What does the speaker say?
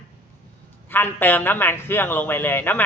ท่านเติมน้ำมันเครื่องลงไปเลยน้ำมัน